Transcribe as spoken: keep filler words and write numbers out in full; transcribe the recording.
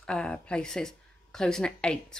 uh, places closing at eight.